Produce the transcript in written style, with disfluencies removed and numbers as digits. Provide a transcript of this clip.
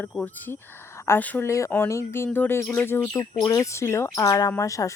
করছি। আসলে অনেক দিন ধরে এগুলো যেহেতু পড়েছিল, আর আমার শাশুড়ি।